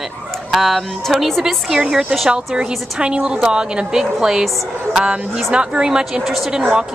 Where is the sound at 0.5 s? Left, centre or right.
Centre.